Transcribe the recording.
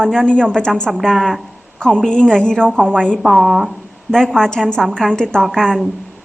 ยอดนิยมประจำสัปดาห์ของ Being a Hero ของไหวป๋อ ได้คว้าแชมป์3ครั้งติดต่อกัน